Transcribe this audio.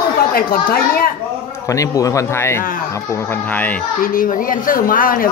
ก็เป็นคนไทยเนี่ย คนนี้ปู่เป็นคนไทยอ๋อปู่เป็นคนไทย ทีนี้มาเรียนซื้อมาเนี่ย